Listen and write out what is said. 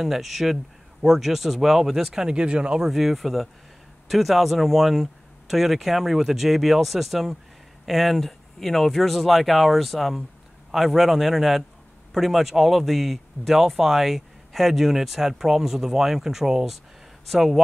That should work just as well, but this kind of gives you an overview for the 2001 Toyota Camry with the JBL system. And you know, if yours is like ours, I've read on the internet pretty much all of the Delphi head units had problems with the volume controls. So